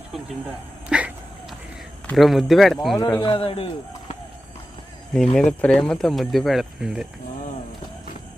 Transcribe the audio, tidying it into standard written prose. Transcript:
తింటా. బ్రో, ముద్దు పెడుతుంది బ్రో. కాదాడు. నీ మీద ప్రేమతో ముద్దు పెడుతుంది.